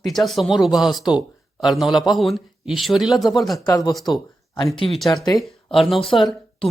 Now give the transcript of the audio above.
तिच्या समोर उभा असतो. अर्णवला पाहून ईश्वरीला जबर धक्काच बसतो आणि ती विचारते, अर्णव सर.